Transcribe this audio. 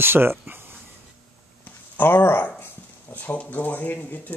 Up. All right, let's go ahead and get this.